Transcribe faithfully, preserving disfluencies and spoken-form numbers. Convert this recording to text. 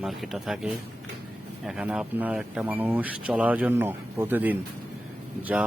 মার্কেটটা থাকে। এখানে আপনার একটা মানুষ চলার জন্য প্রতিদিন যা।